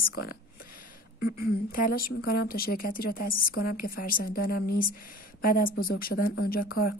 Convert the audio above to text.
کنم. تلاش می‌کنم تا شرکتی را تأسیس کنم که فرزندانم نیز بعد از بزرگ شدن آنجا کار.